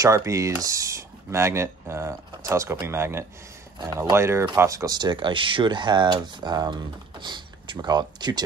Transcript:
Sharpies, magnet, telescoping magnet, and a lighter, popsicle stick. I should have, whatchamacallit, Q-tips.